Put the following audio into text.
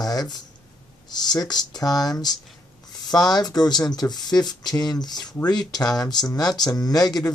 6 times. 5 goes into 15 3 times, and that's a negative.